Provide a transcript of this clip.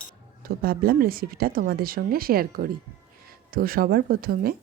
তো ভাবলাম রেসিপিটা তোমাদের সঙ্গে শেয়ার করি। তো সবার প্রথমে